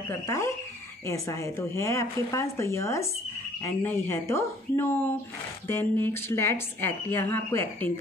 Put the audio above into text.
करता है, ऐसा है तो है आपके पास तो यस, एंड नहीं है तो no. Then next let's act, यहाँ आपको एक्टिंग।